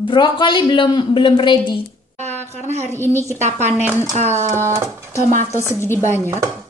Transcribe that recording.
Brokoli belum ready. Karena hari ini kita panen tomato segini banyak.